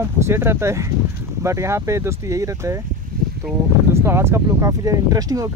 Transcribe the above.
Set रहता है, but यहाँ पे दोस्तों यही रहता है। तो दोस्तों आज का ब्लॉग काफ़ी ज़्यादा इंटरेस्टिंग और।